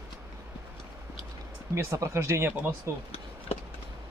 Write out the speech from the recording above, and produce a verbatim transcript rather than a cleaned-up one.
Место прохождения по мосту.